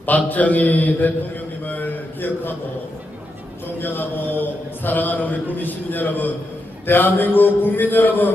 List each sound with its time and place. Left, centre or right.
0.0 s mantra: left
1.6 s a man's voice: left
3.8 s mantra: left